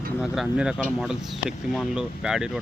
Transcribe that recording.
మన దగ్గర అన్ని రకాల మోడల్స్ శక్తిమాన్లు, ప్యాడీ.